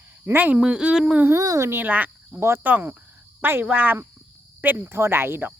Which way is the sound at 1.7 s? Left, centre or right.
Right.